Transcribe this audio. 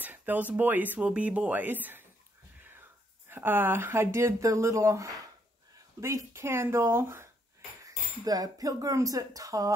Those boys will be boys. I did the little leaf candle, the Pilgrims at